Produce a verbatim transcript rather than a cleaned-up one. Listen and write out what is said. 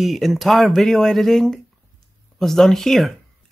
The entire video editing was done here.